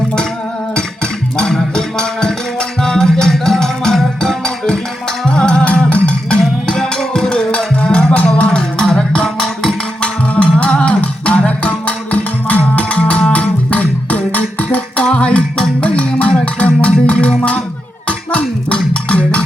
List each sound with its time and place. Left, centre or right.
1.4 s music: centre
10.3 s music: left
18.3 s a sound: left
18.8 s music: centre